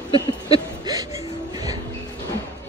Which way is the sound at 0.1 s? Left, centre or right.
Left.